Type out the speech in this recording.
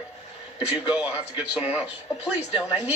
If you go, I'll have to get someone else. Oh, please don't. I need.